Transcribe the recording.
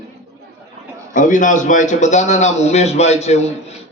અવિનાશભાઈ છે, બધાના નામ ઉમેશભાઈ છે. હું.